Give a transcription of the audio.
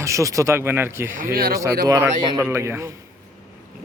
সুস্থ থাকবেন আর কি। এই অবস্থা, দোয়া রাখবো আমরার লাগিয়া।